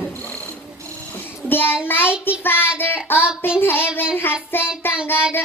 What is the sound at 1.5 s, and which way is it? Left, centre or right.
Child singing, left.